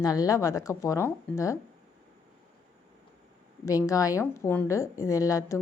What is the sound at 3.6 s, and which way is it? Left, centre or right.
A woman's voice, centre.